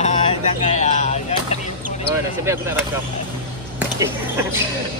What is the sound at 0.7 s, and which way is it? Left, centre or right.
Chop, left.